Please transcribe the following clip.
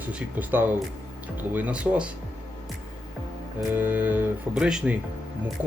Сусід поставив тепловий насос. Фабричний.